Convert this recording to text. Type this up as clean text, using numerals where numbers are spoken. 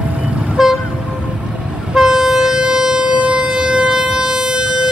(no speech)